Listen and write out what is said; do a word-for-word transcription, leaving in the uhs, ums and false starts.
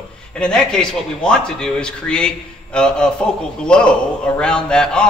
And in that case, what we want to do is create a, a focal glow around that